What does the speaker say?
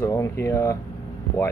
Along here, white.